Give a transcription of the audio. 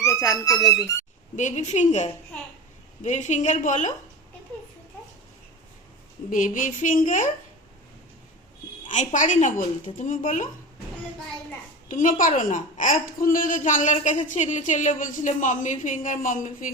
চান করিয়ে দিই। Baby finger, baby finger বলো, বেবি ফিঙ্গার। আমি পারি না বলতে, তুমি বলো। তুমিও পারো না। এতক্ষণ ধরে তো জানলার কাছে ছেলে ছেলে বলছিলে mummy finger, mummy finger.